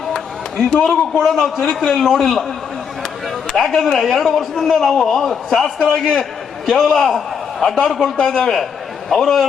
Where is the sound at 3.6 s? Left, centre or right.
Centre.